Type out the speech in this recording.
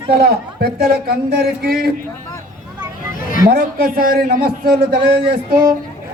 పెద్దలకందరికీ మరొక్కసారి నమస్తలు తెలియజేస్తూ.